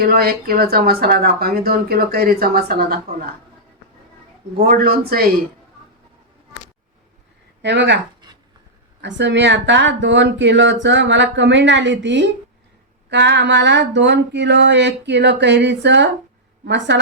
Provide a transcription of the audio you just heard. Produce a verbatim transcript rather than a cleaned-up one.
Kilo एक किलोचा मसाला दाखवा. मी दोन किलो कैरीचा मसाला दाखवला. गोड लोणचं आहे हे. बघा, असं मी आता दोन किलोचं, मला कमेंट आली ती का आम्हाला दोन किलो एक किलो कैरीचं मसाला.